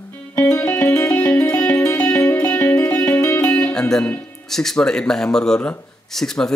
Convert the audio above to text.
And then 6बाट 8मा hammer गरेर 6मा।